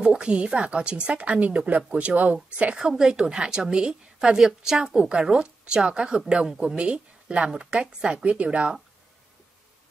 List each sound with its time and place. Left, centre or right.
0.0 s speech: centre
2.8 s a woman's voice: centre